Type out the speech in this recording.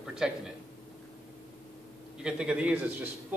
Protecting it. You can think of these as just